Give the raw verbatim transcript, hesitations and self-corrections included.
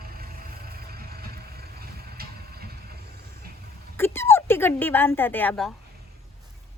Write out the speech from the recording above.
किती मोठी गड्डी बांधतात ते आबा.